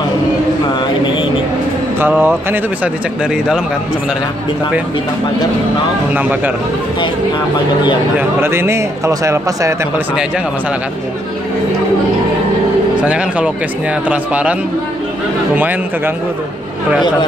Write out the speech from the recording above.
Nah, ininya ini. Kalau kan itu bisa dicek dari dalam kan sebenarnya. Bintang, tapi bintang pagar 0 6 pagar. Pagar iya. Ya, berarti ini kalau saya lepas saya tempel di sini aja nggak masalah kan? Soalnya kan kalau case-nya transparan lumayan keganggu tuh kelihatan.